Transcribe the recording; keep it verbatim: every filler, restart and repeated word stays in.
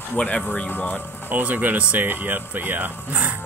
Whatever you want. I wasn't gonna say it yet, but yeah.